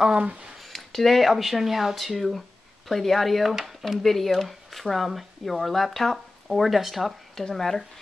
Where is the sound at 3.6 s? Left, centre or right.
Centre.